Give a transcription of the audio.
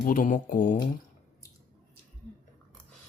두부도 먹고.